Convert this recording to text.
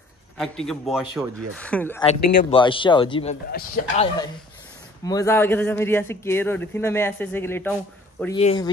Acting के बादशाह हो जी। एक्टिंग के बादशाह हो जी मैं। बादशाह, आय हाय, मजा आ गया था जब मेरी ऐसे केयर हो रही थी ना, मैं ऐसे ऐसे लेटा हूँ और ये।